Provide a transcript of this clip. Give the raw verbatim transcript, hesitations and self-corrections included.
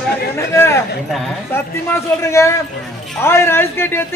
என்னங்க? என்ன? சத்தியமா சொல்றேங்க, ஆயிரம் ஐஸ் கட்டி எடுத்து.